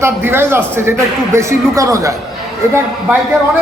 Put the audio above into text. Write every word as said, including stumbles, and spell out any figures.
Device আসছে যেটা একটু বেশি লুকানো যায়, এটা বাইকের অনেক।